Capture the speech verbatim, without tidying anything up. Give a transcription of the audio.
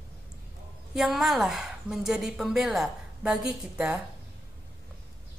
Yang malah menjadi pembela bagi kita.